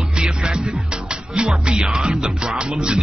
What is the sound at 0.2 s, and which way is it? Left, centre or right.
Music, centre.